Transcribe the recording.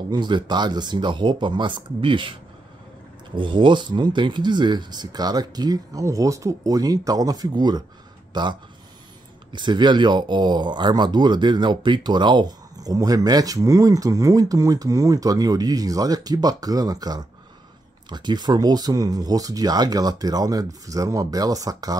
Alguns detalhes assim da roupa, mas, bicho, o rosto não tem o que dizer. Esse cara aqui é um rosto oriental na figura, tá? E você vê ali, ó, a armadura dele, né? O peitoral, como remete muito, muito, muito, muito à linha Origins. Olha que bacana, cara. Aqui formou-se um rosto de águia lateral, né? Fizeram uma bela sacada.